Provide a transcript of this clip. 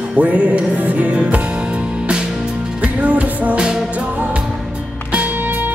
With you, beautiful dawn.